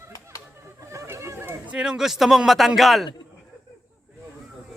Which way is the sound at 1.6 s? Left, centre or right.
Centre.